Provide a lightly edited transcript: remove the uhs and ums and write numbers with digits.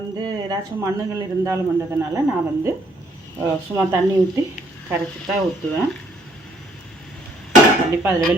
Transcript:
வந்து ஏதாச்சும் மண்ணுகள் இருந்தாலும் பண்ணுறதுனால நான் வந்து சும்மா தண்ணி ஊற்றி கரைச்சி தான் ஊற்றுவேன். கண்டிப்பாக அதில்.